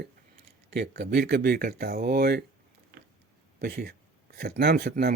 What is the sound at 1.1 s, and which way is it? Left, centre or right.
Speech, right.